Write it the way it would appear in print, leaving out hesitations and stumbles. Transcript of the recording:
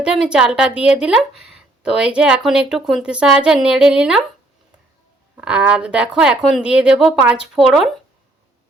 আমি চালটা দিয়ে দিলাম। তো এই যে এখন একটু খুন্তির সাহায্যে নেড়ে নিলাম। আর দেখো এখন দিয়ে দেব 5 ফোড়ন।